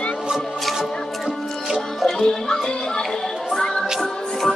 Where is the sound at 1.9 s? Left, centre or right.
Centre.